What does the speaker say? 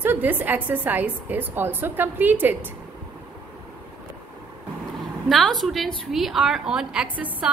So this exercise is also completed. Now students, we are on exercise.